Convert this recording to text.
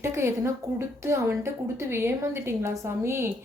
கிட்டக்க எதனா கொடுத்து அவன்கிட்ட கொடுத்து ஏமாந்துட்டீங்களா சாமி?